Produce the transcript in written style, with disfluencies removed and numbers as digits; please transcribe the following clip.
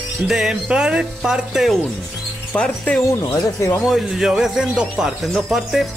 De ejemplares parte 1. Parte 1, es decir, vamos, yo voy a hacer en dos partes. En dos partes.